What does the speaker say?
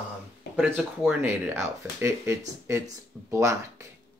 But it's a coordinated outfit. It's black.